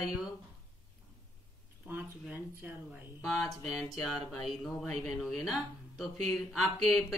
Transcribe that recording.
पांच बहन चार भाई। पांच बहन चार भाई, 9 भाई बहन हो गए ना। तो फिर आपके।